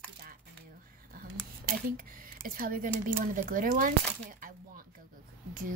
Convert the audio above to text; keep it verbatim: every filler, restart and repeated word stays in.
We got a new, um, I think it's probably gonna be one of the glitter ones. I think I want Go Go Goo.